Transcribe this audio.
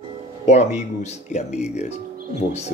Olá, amigos e amigas, você.